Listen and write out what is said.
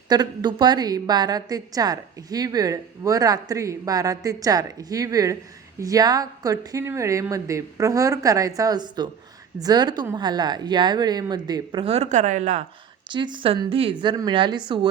तर दुपारी 12 ते 4 ही वेळ व रात्री 12 ते 4 ही वेळ, या कठीण वेळेमध्ये प्रहर करायचा असतो. जर तुम्हाला या वेळेमध्ये प्रहर करायला ची संधी जर मिळाली, सुवर्ण.